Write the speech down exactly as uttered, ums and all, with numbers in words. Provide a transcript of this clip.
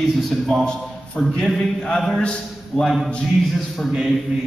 Jesus involves forgiving others like Jesus forgave me.